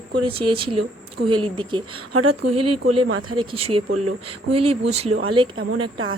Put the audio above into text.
করে চেয়েছিল কুহেলির দিকে। হঠাৎ কুহেলির কোলে মাথা রেখে শুয়ে পড়ল। কুহেলি বুঝল আলেক এমন একটা।